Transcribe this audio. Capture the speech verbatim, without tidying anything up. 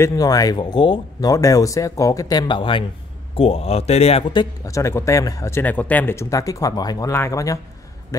Bên ngoài vỏ gỗ nó đều sẽ có cái tem bảo hành của tê đê Acoustic. Ở trong này có tem này, ở trên này có tem để chúng ta kích hoạt bảo hành online các bác nhé. Đây.